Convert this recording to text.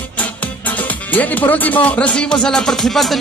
Bien, y por último, recibimos a la participante.